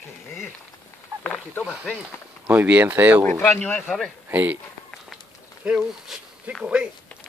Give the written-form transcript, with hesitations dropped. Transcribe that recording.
¿Qué? Ven aquí, toma, ven. Muy bien, Zeus. Muy extraño, ¿eh? ¿Sabes? Sí. Zeus, chico, ven.